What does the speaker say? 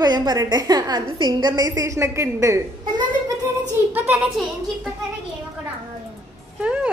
ഞാൻ പറയട്ടെ, അത് സിങ്കർണൈസേഷൻ ഒക്കെ ഉണ്ട്. ഇപ്പൊ തന്നെ എനിക്ക് ഇപ്പൊ തന്നെ ഗെയിമൊക്കെ ഡൗൺലോഡ് ചെയ്യണം.